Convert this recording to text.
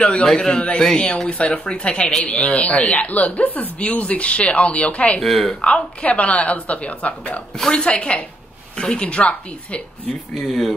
Know we gonna get under their skin when we say the free Tay-K. They look, this is music shit only, okay? Yeah. I don't care about none of that other stuff y'all talk about. Free Tay-K, so he can drop these hits. You feel